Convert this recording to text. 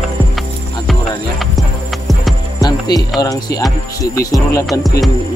Aturan ya. Nanti orang si Afif disuruhlah bantuin.